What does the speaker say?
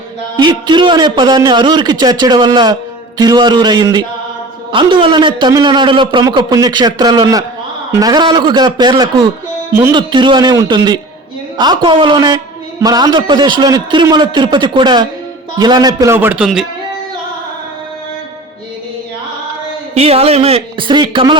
ఈ తిరు అనే పదాన్ని అరూరుకి చేర్చడం వల్ల తిరువారూరు అయింది. అందువల్లనే తమిళనాడులో ప్రముఖ పుణ్యక్షేత్రాలు ఉన్న నగరాలకు గల పేర్లకు ముందు తిరు అనే ఉంటుంది. ఆ కోవలోనే మన ఆంధ్రప్రదేశ్లోని తిరుమల తిరుపతి కూడా ఇలానే పిలువబడుతుంది. ఈ ఆలయమే శ్రీ కమల.